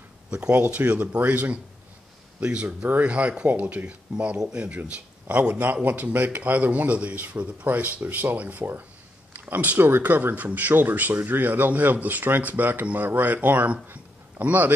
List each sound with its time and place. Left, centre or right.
0.3 s speech: right